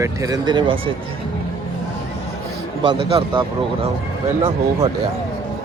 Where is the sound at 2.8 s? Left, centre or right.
Centre.